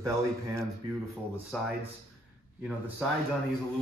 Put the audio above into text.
Belly pan's beautiful. The sides, you know, the sides on these